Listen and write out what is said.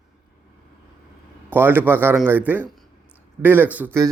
Quality ప్రకారంగా అయితే deluxe Teja.